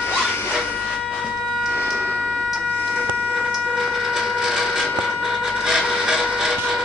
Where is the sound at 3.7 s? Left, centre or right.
Centre.